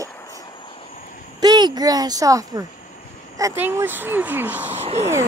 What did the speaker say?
Big grasshopper. That thing was huge as shit.